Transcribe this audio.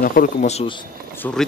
Mejor como sus.